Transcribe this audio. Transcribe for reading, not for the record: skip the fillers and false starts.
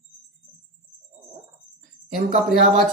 M का पर्यायवाची।